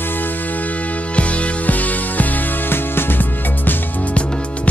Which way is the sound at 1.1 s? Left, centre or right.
Left.